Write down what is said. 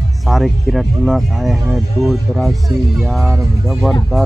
सारे क्रीड़ा आए हैं दूर दराज से यार, जबरदस्त।